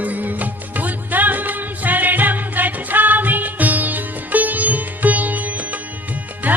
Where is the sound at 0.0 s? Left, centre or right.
Right.